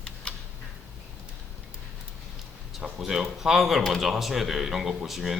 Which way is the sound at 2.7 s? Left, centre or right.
Centre.